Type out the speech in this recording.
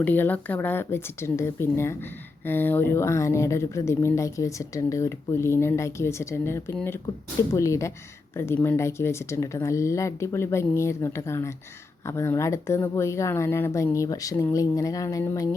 മുടികളൊക്കെ അവിടെ വെച്ചിട്ടുണ്ട്. പിന്നെ ഒരു ആനയുടെ ഒരു പ്രതിമ ഉണ്ടാക്കി വെച്ചിട്ടുണ്ട്, ഒരു പുലീനെ ഉണ്ടാക്കി വെച്ചിട്ടുണ്ട്, പിന്നെ ഒരു കുട്ടി പുലിയുടെ പ്രതിമ ഉണ്ടാക്കി വെച്ചിട്ടുണ്ട് കേട്ടോ. നല്ല അടിപൊളി ഭംഗിയായിരുന്നു കേട്ടോ കാണാൻ. അപ്പോൾ നമ്മൾ അടുത്ത് നിന്ന് പോയി കാണാനാണ് ഭംഗി. പക്ഷെ നിങ്ങളിങ്ങനെ കാണാനും ഭംഗി.